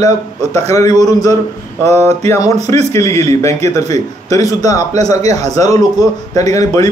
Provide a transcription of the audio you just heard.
तक्रारीवरून जर ती amount freeze केली गेली बँकेतर्फे, तरीसुद्धा आपल्यासारखे हजारो लोक त्या ठिकाणी बळी.